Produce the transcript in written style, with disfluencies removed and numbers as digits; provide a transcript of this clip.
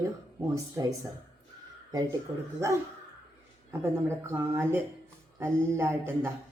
ഒരു മോയ്സ്ചറൈസർ പുരട്ടി കൊടുക്കുക. അപ്പം നമ്മുടെ കാല് നല്ലതായിട്ട് എന്താ?